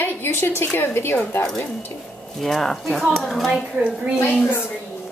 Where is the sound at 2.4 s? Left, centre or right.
Centre.